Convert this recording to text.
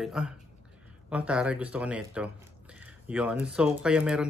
Oh, tara, gusto ko na ito. Yon. So, kaya meron